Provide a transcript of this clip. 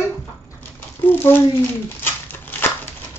Pool party.